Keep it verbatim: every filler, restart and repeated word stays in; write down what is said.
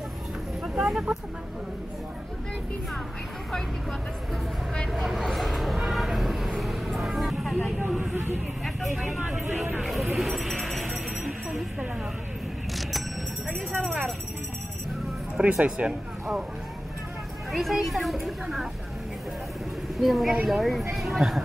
Magkano po sa bato? two thirty, ma'am. Ay, two forty po. Tapos two twenty. Ito po yung mga design namin. Size na lang ako. Free size yan? Oo. Free size naman. Hindi naman ako large.